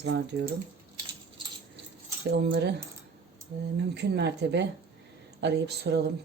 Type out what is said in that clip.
Var diyorum. Ve onları mümkün mertebe arayıp soralım.